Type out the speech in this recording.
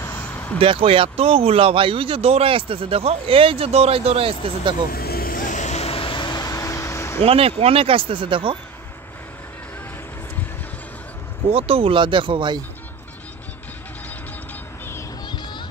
দেখো এতগুলা ভাই, ওই যে দৌড়ায় আসতেছে দেখো, এই যে দৌড়াই দৌড়াই আসতেছে দেখো, অনেক অনেক আসতেছে দেখো, কতগুলা দেখো ভাই।